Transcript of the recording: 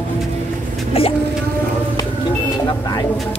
Lắp đại luôn.